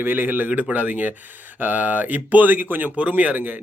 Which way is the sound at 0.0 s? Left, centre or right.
Right.